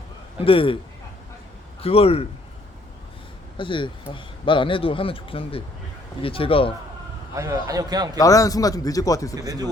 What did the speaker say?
근데 그걸 사실 말 안 해도 하면 좋긴 한데 이게 제가 아니요, 그냥 말하는 순간 좀 늦을 것 같아서. 내주고.